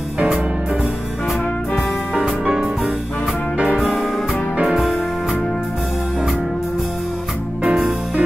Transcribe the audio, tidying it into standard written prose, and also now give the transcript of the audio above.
(no speech)